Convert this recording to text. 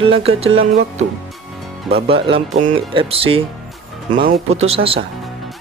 Laga jelang waktu babak Lampung FC mau putus asa.